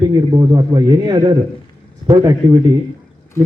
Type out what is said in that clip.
ಇರ್ಬೋದು ಅಥವಾ any other sport activity.